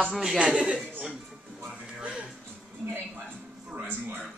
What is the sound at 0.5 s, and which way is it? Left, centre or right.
Speech, centre.